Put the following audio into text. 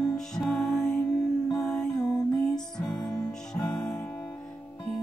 Sunshine, my only sunshine. You.